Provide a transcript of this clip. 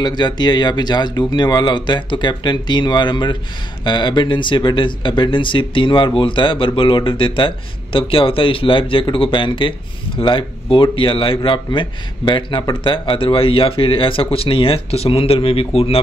लग जाती है या फिर जहाज़ डूबने वाला होता है तो कैप्टन 3 बार abandon ship 3 बार बोलता है, वर्बल ऑर्डर देता है। तब क्या होता है, इस लाइफ जैकेट को पहन के लाइफ बोट या लाइफ राफ्ट में बैठना पड़ता है। अदरवाइज या फिर ऐसा कुछ नहीं है तो समुद्र में भी कूदना।